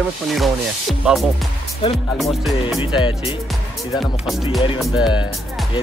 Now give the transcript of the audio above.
Famous பண்ணிடுவோம், பார்ப்போம். Almost reach ஆயாச்சு. இதான் நம்ம ஃபஸ்ட்டு ஏறி வந்த.